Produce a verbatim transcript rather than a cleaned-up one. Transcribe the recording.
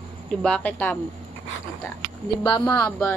Diba kita mo? Kita. Diba mahaba?